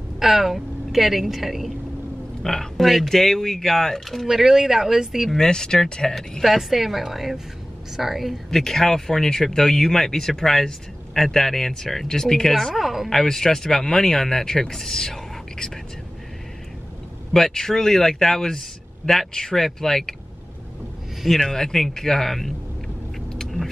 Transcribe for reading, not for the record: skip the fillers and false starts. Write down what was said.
Oh, getting Teddy. Wow. Like, the day we got literally, that was the Mr. Teddy. Best day of my life. Sorry. The California trip, though, you might be surprised at that answer, just because I was stressed about money on that trip because it's so expensive. But truly, like, that was that trip, like, you know, I think